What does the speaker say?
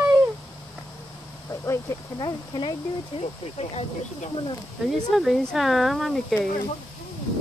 Wait, wait, can I do it too? Like, I just wanna. 等一下，等一下，妈咪给。